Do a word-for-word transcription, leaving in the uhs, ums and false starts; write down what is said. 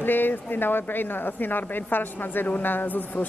اثنين وأربعين اثنين وأربعين فرش، مازالوا زوز فروش.